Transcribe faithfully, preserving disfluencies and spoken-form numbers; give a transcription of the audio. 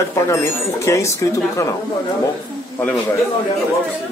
De pagamento porque é inscrito do canal, tá bom? Valeu, meu velho.